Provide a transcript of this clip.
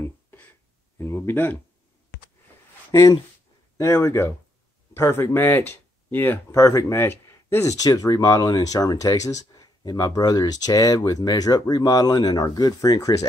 And we'll be done. And there we go. Perfect match. Yeah, perfect match. This is Chip's Remodeling in Sherman, Texas. And my brother is Chad with MeazureUp Remodeling, and our good friend Chris